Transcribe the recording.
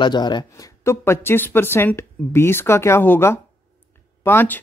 जा रहा है। तो 25% 20 का क्या होगा, 5।